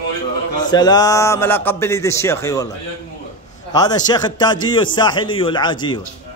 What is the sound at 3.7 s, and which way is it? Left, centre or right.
A man's voice, centre.